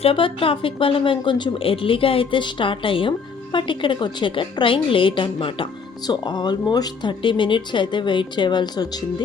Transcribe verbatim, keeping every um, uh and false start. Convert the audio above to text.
Hyderabad traffic వల్ల మేము కొంచెం ఎర్లీగా అయితే స్టార్ట్ అయ్యాం. బట్ ఇక్కడికి వచ్చాక ట్రైన్ లేట్ అనమాట. So almost thirty minutes అయితే వెయిట్ చేయవలసి వచ్చింది.